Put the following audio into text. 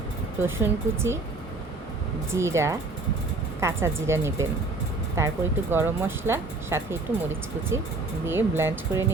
রসুন কুচি, জিরা, কাঁচা জিরা নেবেন, তারপর একটু গরম মশলা, সাথে একটু মরিচ কুচি দিয়ে ব্লেন্ড করে।